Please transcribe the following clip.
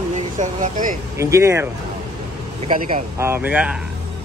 Sir Rocky. Engineer. Mechanical. Oh, mega.